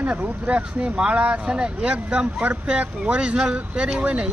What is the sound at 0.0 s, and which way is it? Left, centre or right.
Speech, right.